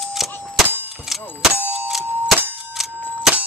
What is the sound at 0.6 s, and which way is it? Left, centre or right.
Clang, right.